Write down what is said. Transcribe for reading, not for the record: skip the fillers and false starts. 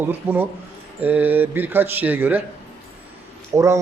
Olur? Bunu birkaç şeye göre oran.